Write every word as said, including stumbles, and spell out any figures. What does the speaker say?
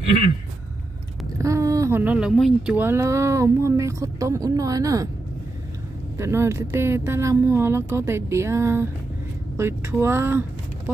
Ờ, họ nó là mua chúa lo mua mấy khó tôm uống nói nè. Tụi nó tê tê ta làm mua nó có tay đĩa rồi thua.